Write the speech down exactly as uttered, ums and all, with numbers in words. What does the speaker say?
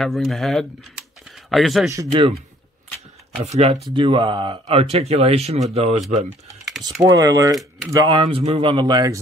Covering the head. I guess I should do, I forgot to do uh, articulation with those, but spoiler alert, the arms move on the legs.